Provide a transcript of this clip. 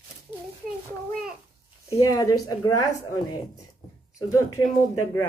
Yeah, there's a grass on it. So don't remove the grass.